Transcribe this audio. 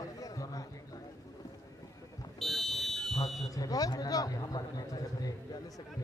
दोनों ही team first semifinal और यहाँ पर मैच रेफरी।